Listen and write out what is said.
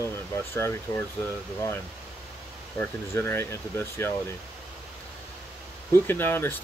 By striving towards the divine, or it can degenerate into bestiality. Who can now understand?